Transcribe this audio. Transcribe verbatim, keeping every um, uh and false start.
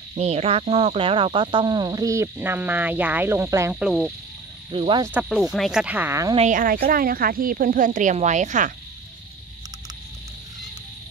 นี่รากงอกแล้วเราก็ต้องรีบนำมาย้ายลงแปลงปลูก หรือว่าจะปลูกในกระถางในอะไรก็ได้นะคะ ที่เพื่อนๆเตรียมไว้ค่ะ